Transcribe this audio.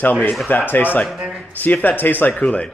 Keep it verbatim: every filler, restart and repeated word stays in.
Tell me if that tastes like, see if that tastes like Kool-Aid.